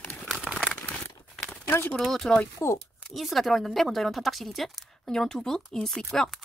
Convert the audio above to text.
이런 식으로 들어있고 인스가 들어있는데 먼저 이런 단짝 시리즈, 이런 두부 인스 있고요.